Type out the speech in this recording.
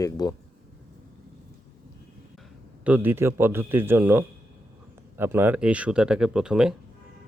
দেখব। তো দ্বিতীয় পদ্ধতির জন্য আপনার এই সুতাটাকে প্রথমে